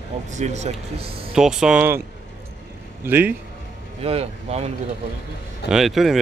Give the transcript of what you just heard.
658. 90lik. Yo'q, mana buni bera qolaylik. Ha, aytavering.